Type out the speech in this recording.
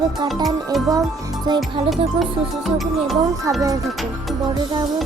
কাটান এবং সবাই ভালো থাকুন, সুস্থ থাকুন এবং সাবধানে থাকুন। বড়রা।